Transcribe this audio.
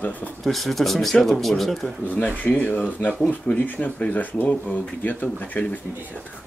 То есть это 70-е, 80-е? Значит, знакомство личное произошло где-то в начале 80-х.